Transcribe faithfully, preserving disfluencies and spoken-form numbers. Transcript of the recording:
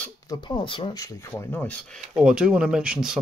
The parts are actually quite nice. Oh, I do want to mention some.